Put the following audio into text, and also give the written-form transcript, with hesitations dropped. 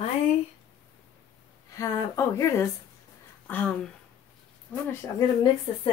I have, oh, here it is. I'm gonna mix this